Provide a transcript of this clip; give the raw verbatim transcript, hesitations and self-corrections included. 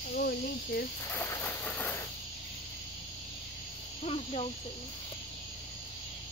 I really need to. My dog's sitting there.